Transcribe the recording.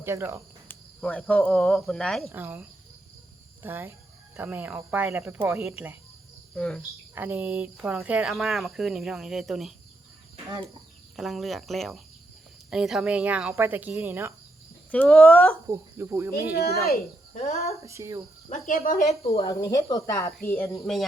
จักดอก หวยพ่อโอพุ่นได้ เอาตายถ้าแม่ออกไปแล้วไปพ่อเฮ็ดแหละ อืม อันนี้พอน้องแทนเอามาเมื่อคืนนี่พี่น้องนี่เลยตัวนี้ อัน กำลังเลือกแล้ว อันนี้ถ้าแม่ย่างออกไปตะกี้นี่เนาะ ชู ผู้อยู่ผู้อยู่มีอีกพี่น้อง เฮ้อ ชิว มาเก็บเอาเฮ็ดปวกนี่เฮ็ดปวกตาบที่อันแม่